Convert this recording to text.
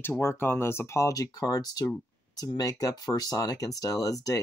To work on those apology cards to make up for Sonic and Stella's date.